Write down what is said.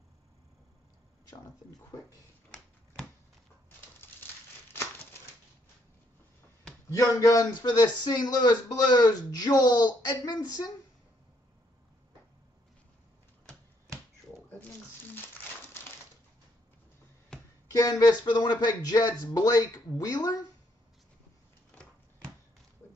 Jonathan Quick. Young Guns for the St. Louis Blues, Joel Edmundson. Joel Edmundson. Canvas for the Winnipeg Jets, Blake Wheeler.